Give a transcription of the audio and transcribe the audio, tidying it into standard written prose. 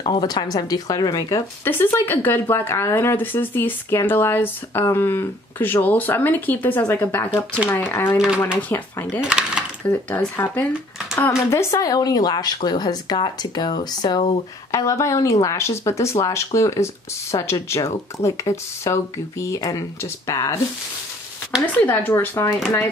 All the times I've decluttered my makeup. This is like a good black eyeliner. This is the Scandaleyes Kajol. So I'm going to keep this as like a backup to my eyeliner when I can't find it, because it does happen. This Ioni lash glue has got to go. So I love Ioni lashes, but this lash glue is such a joke. Like, it's so goopy and just bad. Honestly, that drawer is fine. And I